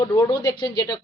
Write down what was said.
রোডও দেখছেন যেটা।